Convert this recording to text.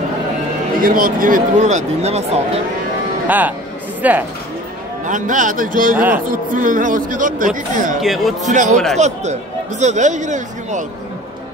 26 27 bo'laveradi, indamasdan aka. Ha, sizda. Manda ata joyiga borsa 30 milliondan oshib ketyapti aka. 32, 33 Shunaqa bo'ladi. Ketyapti. Bizada 25 26.